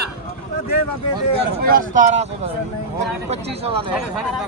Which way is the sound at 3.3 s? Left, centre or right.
Centre.